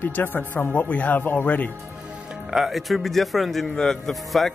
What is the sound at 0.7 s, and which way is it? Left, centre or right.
Speech, left.